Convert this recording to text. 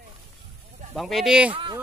Bang Pedi.